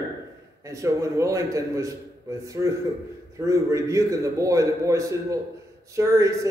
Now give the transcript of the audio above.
And so when Wellington was through rebuking the boy, the boy said, "Well, sir," he said,